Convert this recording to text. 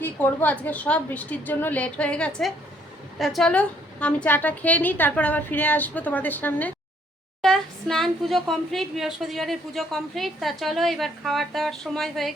কি করব, আজকে সব বৃষ্টির জন্য লেট হয়ে গেছে। তা চলো আমি চাটা খেয়ে নিই, তারপর আবার ফিরে আসবো তোমাদের সামনে। স্নান পুজো কমপ্লিট, বৃহস্পতিবারের পুজো কমপ্লিট। তা চলো এবার খাবার দাওয়ার সময় হয়ে।